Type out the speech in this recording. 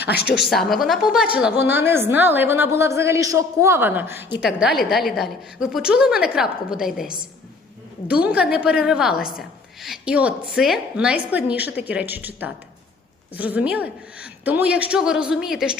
А що ж саме вона побачила? Вона не знала, і вона була взагалі шокована. І так далі, далі, далі. Ви почули в мене крапку бодай десь? Думка не переривалася. І от це найскладніше такі речі читати. Зрозуміли? Тому якщо ви розумієте, що